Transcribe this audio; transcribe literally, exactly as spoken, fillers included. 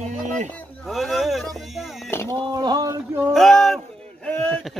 मोड़ो।